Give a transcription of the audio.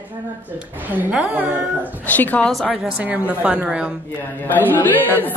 Hello. She calls our dressing room the fun room. Yeah. The